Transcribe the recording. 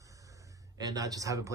And I just haven't played.